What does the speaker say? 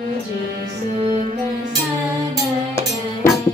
सुख सागर।